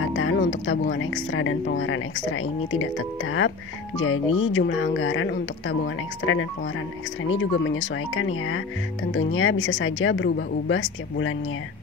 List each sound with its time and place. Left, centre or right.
0.0 s speech: left